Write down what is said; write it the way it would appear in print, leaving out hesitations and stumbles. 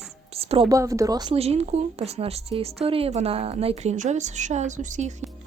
Спроба в дорослу жінку, персонаж цієї історії, вона найкрінжовіша з усіх.